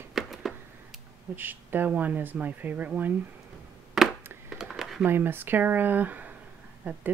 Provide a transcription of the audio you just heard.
Which that one is my favorite one. My mascara at this.